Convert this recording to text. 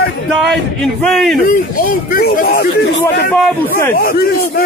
Died in vain. This is what the Bible says.